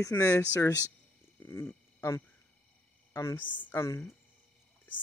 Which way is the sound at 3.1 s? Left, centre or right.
Left.